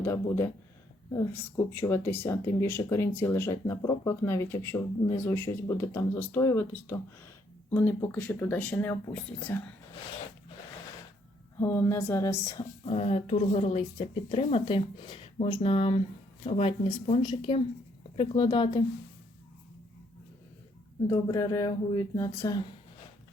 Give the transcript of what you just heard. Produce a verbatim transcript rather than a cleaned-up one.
Буде скупчуватися, тим більше корінці лежать на пробках, навіть якщо внизу щось буде там застоюватись, то вони поки що туди ще не опустяться. Головне зараз тургор листя підтримати. Можна ватні спонжики прикладати. Добре реагують на це.